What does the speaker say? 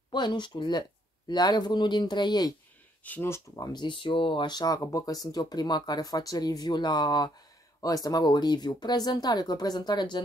Băi, nu știu, le are vreunul dintre ei. Și nu știu, am zis eu așa, că bă, că sunt eu prima care face review la ăsta, mă rog, review, prezentare, că o prezentare gen.